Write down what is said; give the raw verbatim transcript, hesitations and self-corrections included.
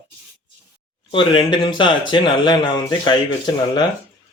ஒரு ரெண்டு நிமிஷம் ஆச்சு. நல்லா நான் வந்து கை வச்சு நல்லா.